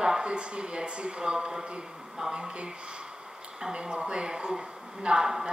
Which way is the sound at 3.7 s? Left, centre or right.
Right.